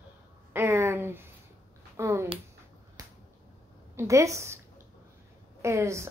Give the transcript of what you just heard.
And this is